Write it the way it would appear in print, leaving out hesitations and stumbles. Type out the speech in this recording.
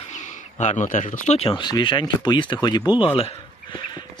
Гарно теж ростуть, свіженьке поїсти хоч і було, але.